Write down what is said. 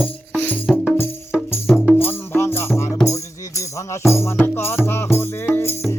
মন ভাঙা আর মসজিদ ভাঙা সমান কথা হলে।